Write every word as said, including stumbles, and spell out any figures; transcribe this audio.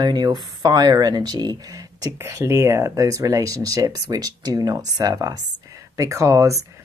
Fire energy to clear those relationships which do not serve us, because